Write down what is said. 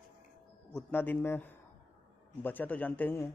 उतना दिन में बच्चा तो जानते ही हैं।